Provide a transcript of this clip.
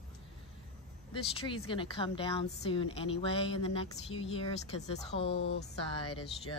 This tree is gonna come down soon anyway in the next few years because this whole side is just